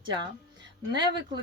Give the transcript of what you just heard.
Не викликає.